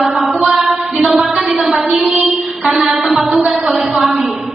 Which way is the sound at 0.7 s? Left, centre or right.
Right.